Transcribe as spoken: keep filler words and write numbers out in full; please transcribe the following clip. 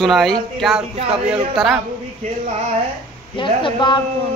सुनाई क्या और खुशखबरी है रुकतारा? बाबू भी खेल रहा है। इधर। बाबू।